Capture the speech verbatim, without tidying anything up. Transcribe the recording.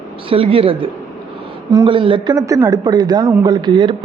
செல்கிறது. உங்களின் லக்கணத்தின் அடிப்படையில் தான் உங்களுக்கு ஏற்ப.